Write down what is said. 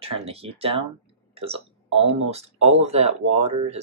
Turn the heat down because almost all of that water has